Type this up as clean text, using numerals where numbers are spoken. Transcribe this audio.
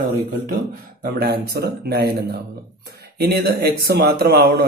Or equal to നമ്മുടെ answer 9 എന്നാവുന്നു. ഇനി ഇത് എക്സ് മാത്രമാവണോ?